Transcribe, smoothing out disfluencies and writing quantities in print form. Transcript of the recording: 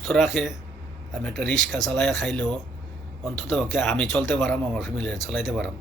রাখে, আমি একটা রিক্সা চালাইয়া খাইলেও অন্তত পক্ষে আমি চলতে পারাম, আমার ফ্যামিলি চালাইতে পারাম।